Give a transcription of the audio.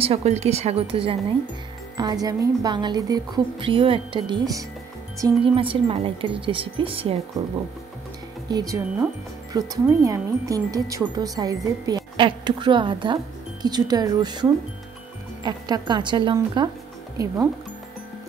সকলকে স্বাগত জানাই। আজ আমি বাঙালিদের খুব প্রিয় একটা ডিশ চিংড়ি মাছের মালাইকারির রেসিপি শেয়ার করব। এর জন্য প্রথমেই আমি তিনটে ছোট সাইজের পেঁয়াজ, এক টুকরো আদা, কিছুটা রসুন, একটা কাঁচা লঙ্কা এবং